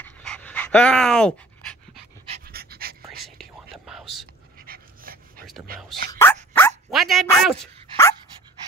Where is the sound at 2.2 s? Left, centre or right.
Right.